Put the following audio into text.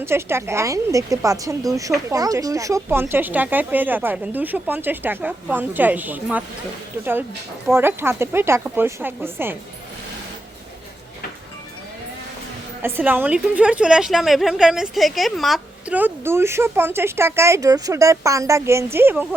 50 টাকা। লাইন দেখতে পাচ্ছেন 250, 250 টাকায় পেয়ে যেতে পারবেন। 250 টাকা, 50 মাত্র। টোটাল প্রোডাক্ট হাতে পেয়ে টাকা পরিশোধ থাকবে সেম। আসসালামু আলাইকুম স্যার, চলে আসলাম এব্রাহিম গার্মেন্টস থেকে। মাত্র 250 টাকায় ড্রপ শোল্ডার পান্ডা গেঞ্জি এবং।